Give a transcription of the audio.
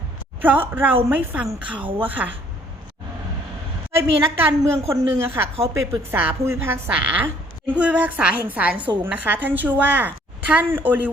เพราะเราไม่ฟังเขาอะค่ะ เคยมีนักการเมืองคนหนึ่งอะค่ะเขาไปปรึกษาผู้พิพากษา เป็นผู้พิพากษาแห่งศาลสูงนะคะ ท่านชื่อว่าท่านโอลิ